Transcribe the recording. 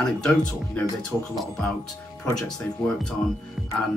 Anecdotal. You know, they talk a lot about projects they've worked on and